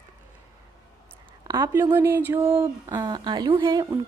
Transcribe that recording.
आप लोगों ने जो आलू हैं उन।